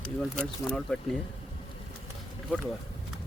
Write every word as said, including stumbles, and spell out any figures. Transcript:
ఇదిగోండి ఫ్రెండ్స్, మన వాళ్ళు పట్టినాయి. ఇటు పట్టుకో.